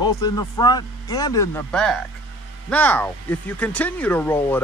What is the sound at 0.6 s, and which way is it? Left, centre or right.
Speech, centre.